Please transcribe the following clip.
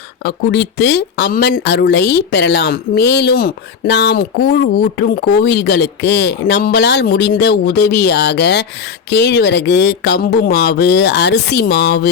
குடித்து அம்மன் அருளை பெறலாம். மேலும் நாம் கூழ் ஊற்றும் கோவில்களுக்கு நம்மளால் முடிந்த உதவியாக கேழ்வரகு, கம்பு மாவு, அரிசி மாவு.